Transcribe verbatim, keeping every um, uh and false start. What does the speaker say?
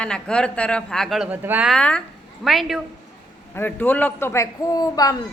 ઘર તરફ આગળ વધવા માંડ્યું. હવે ઢોલક તો ભાઈ ખૂબ આમ.